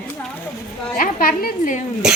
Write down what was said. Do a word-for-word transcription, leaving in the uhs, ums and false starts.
పర్లేదులే.